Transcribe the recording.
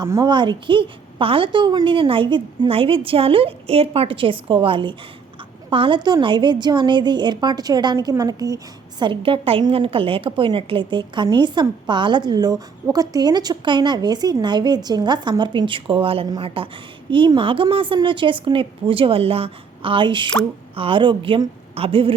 అమ్మవారికి పాలతో వండిన నైవేద్యాలు ఏర్పాటు చేసుకోవాలి. పాలతో నైవేద్యం అనేది ఏర్పాటు చేయడానికి మనకి సరిగ్గా టైం కనుక లేకపోయినట్లయితే కనీసం పాలల్లో ఒక తేనె చుక్కైనా వేసి నైవేద్యంగా సమర్పించుకోవాలన్నమాట. ఈ మాఘమాసంలో చేసుకునే పూజ వల్ల ఆయుష్, ఆరోగ్యం, అభివృద్ధి.